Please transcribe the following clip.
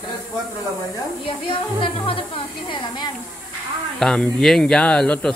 3, 4 de la mañana. Y así vamos a estar nosotros con los 15 de la Miami. También ya el otro.